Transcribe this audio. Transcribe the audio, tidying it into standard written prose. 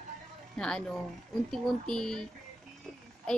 Na ano, unti-unti ay.